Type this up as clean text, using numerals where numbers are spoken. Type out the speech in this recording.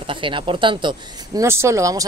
Cartagena. Por tanto, no solo vamos a